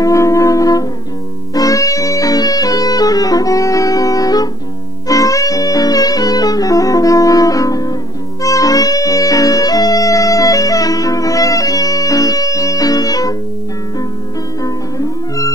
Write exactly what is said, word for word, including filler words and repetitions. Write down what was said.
(no speech)